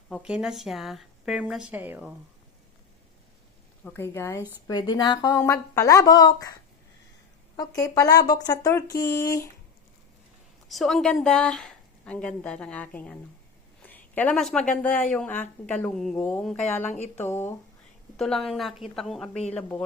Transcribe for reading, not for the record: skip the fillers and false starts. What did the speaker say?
Okay na siya. Firm na siya eh, oh. Okay guys, pwede na akong magpalabok. Okay, palabok sa turkey. So, ang ganda. Ang ganda ng aking ano. Kaya lang mas maganda yung aking galunggong. Kaya lang ito lang ang nakita kong available.